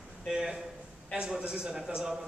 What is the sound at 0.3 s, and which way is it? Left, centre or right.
A man's voice, centre.